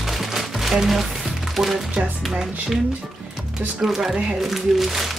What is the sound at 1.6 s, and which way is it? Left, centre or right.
Speech, centre.